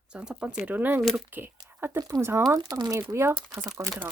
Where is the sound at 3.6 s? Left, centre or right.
Right.